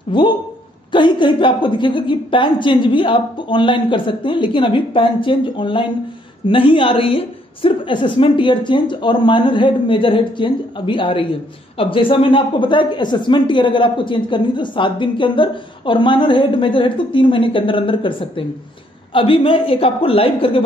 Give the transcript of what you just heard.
वो कहीं कहीं पे आपको दिखेगा कि पैन चेंज भी आप ऑनलाइन कर सकते हैं, लेकिन अभी pan change online नहीं आ रही है। सिर्फ assessment year change और minor head major head change अभी आ रही है। अब जैसा मैंने आपको बताया कि असेसमेंट ईयर अगर आपको चेंज करनी है तो 7 दिन के अंदर और minor head major head तो 3 महीने के अंदर अंदर कर सकते हैं। अभी मैं एक आपको लाइव करके।